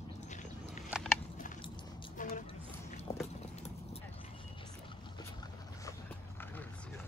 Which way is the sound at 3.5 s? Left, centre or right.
Left.